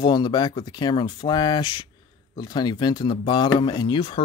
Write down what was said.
On the back with the camera and flash, little tiny vent in the bottom, and you've heard.